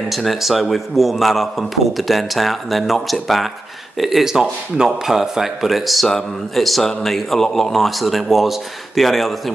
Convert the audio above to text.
In it, so we've warmed that up and pulled the dent out and then knocked it back. It's not perfect, but it's certainly a lot nicer than it was. The only other thing